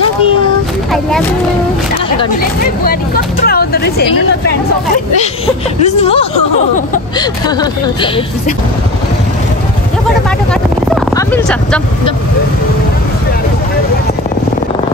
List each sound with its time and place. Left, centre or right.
2.6 s speech: left
5.9 s speech: centre
10.5 s vehicle: centre